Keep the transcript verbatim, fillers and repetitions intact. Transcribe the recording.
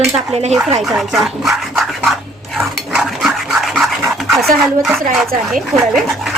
आपल्याला हे फ्राय करायचं आहे. असं हलवतच राहायचं आहे थोडा वेळ.